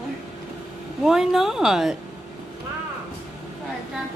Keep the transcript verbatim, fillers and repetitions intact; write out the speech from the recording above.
Why not?